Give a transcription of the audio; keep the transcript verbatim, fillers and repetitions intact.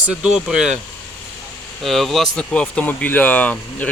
Все добре. Е, Власнику автомобіля.